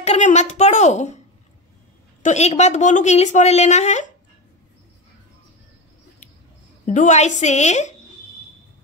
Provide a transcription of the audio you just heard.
चक्कर में मत पड़ो। तो एक बात बोलूं कि इंग्लिश पढ़े लेना है। Do I say?